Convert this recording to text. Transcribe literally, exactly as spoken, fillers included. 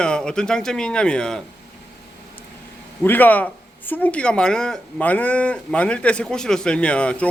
어떤 장점이 있냐면 우리가 수분기가 많은, 많은, 많을 때 세꼬시로 썰면.